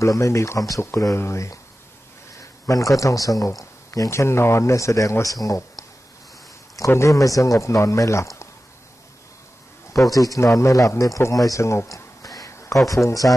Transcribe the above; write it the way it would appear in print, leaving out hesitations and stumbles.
เราไม่มีความสุขเลย มันก็ต้องสงบอย่างเช่นนอนเนี่ยแสดงว่าสงบ คนที่ไม่สงบนอนไม่หลับ พวกที่นอนไม่หลับนี่พวกไม่สงบ ก็ฟุ้งซ่าน